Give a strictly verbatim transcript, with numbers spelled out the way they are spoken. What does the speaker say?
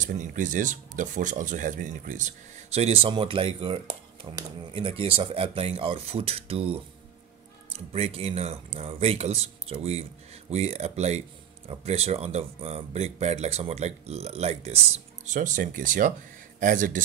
Increases, the force also has been increased. So it is somewhat like uh, um, in the case of applying our foot to brake in uh, uh, vehicles. So we we apply uh, pressure on the uh, brake pad like somewhat like like this. So same case here, as a